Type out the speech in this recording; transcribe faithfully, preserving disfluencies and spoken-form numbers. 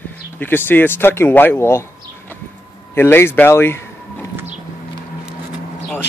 You can see it's tucking white wall. It lays belly. I'll